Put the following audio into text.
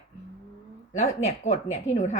แล้วเนี่ยกฎเนี่ยที่หนูท